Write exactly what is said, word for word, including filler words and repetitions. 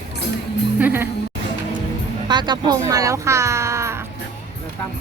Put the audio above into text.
ปลากระพงมาแล้วค่ะ